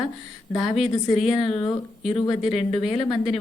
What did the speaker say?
దావీదు సిరియనులలో 22,000 మందిని.